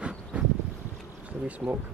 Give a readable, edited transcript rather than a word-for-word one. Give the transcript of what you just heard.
Just a wee smoke.